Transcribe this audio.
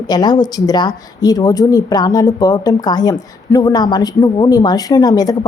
ఎలా వచ్చిందిరా? ఈరోజు నీ ప్రాణాలు పోవటం ఖాయం. నువ్వు నీ మనుషులు నా మీదకు.